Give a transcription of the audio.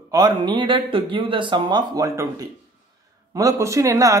Are needed to give the sum of 120. முதல் question என்ன?